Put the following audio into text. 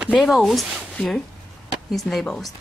Labels here, these labels.